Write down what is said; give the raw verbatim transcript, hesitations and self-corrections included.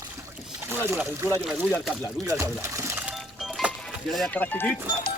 জোড়া জোড়া খালি জোড়া জোড়া রুই আর কাতলা, রুই আর কাতলা। দেড় হাজার টাকার টিকিট।